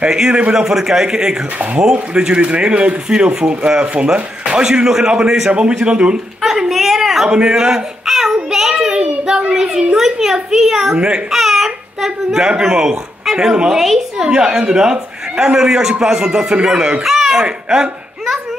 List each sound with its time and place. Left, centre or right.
0.1 s speech: centre
6.4 s a woman's voice: centre
7.2 s a woman's voice: centre
11.3 s speech: centre
13.7 s a woman's voice: centre
14.2 s a child's voice: centre
17.6 s speech: centre